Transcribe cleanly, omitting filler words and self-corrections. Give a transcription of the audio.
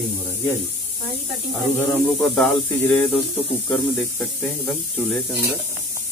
हो रहा है क्या जी? और उधर हम लोग का दाल सीज रहे हैं दोस्तों, कुकर में देख सकते हैं एकदम चूल्हे के अंदर।